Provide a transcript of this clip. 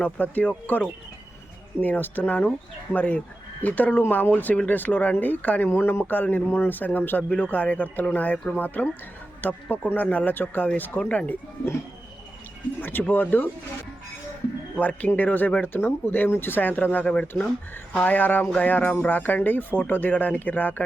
ప్రతి ఒక్కరూ నేను వస్తున్నాను. మరి ఇతరులు మామూలు సివిల్ డ్రెస్లో రండి, కానీ మూఢనమ్మకాల నిర్మూలన సంఘం సభ్యులు, కార్యకర్తలు, నాయకులు మాత్రం తప్పకుండా నల్ల చొక్కా వేసుకొని రండి, మర్చిపోవద్దు. వర్కింగ్ డే రోజే పెడుతున్నాం, ఉదయం నుంచి సాయంత్రం దాకా పెడుతున్నాం. ఆయారాం గయారాం రాకండి, ఫోటో దిగడానికి రాకండి.